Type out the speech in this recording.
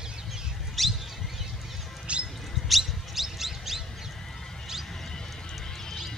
(no speech)